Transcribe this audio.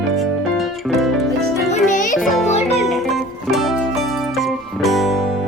My nails are golden.